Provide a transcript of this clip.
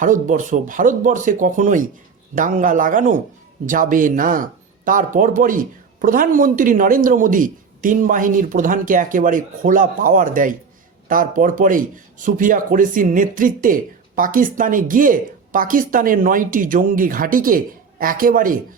ভারতবর্ষে কখনোই দাঙ্গা লাগানো যাবে না। তার পরপরই প্রধানমন্ত্রী নরেন্দ্র মোদী তিন বাহিনীর প্রধানকে একেবারে খোলা পাওয়ার দেয়। তার পরপরেই সুফিয়া কোরেশির নেতৃত্বে পাকিস্তানে গিয়ে পাকিস্তানের 9টি জঙ্গি ঘাঁটিকে একেবারে